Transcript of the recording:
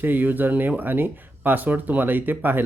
User name आणि password तुम्हाला इथे पाहायला.